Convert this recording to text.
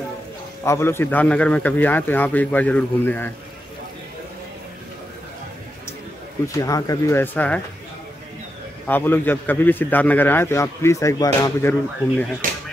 आप लोग सिद्धार्थनगर में कभी आएँ तो यहाँ पे एक बार ज़रूर घूमने आएँ। कुछ यहाँ का भी वैसा है। आप लोग जब कभी भी सिद्धार्थनगर आएँ तो आप प्लीज़ एक बार यहाँ पे ज़रूर घूमने आएँ।